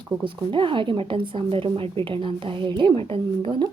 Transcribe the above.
ಕೂಗಿಸ್ಕೊಂಡೆ. ಹಾಗೆ ಮಟನ್ ಸಾಂಬಾರು ಮಾಡಿಬಿಡೋಣ ಅಂತ ಹೇಳಿ ಮಟನ್ಗೂ.